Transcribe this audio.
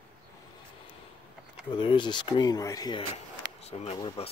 Well, there is a screen right here, so I'm not worried about.